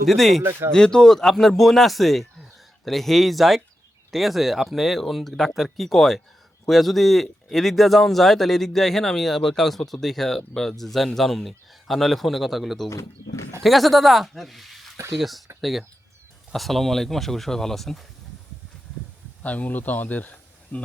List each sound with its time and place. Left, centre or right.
0.0 s speech: centre
0.7 s speech: centre
12.9 s speech: left
13.6 s speech: centre
19.4 s a man's voice: left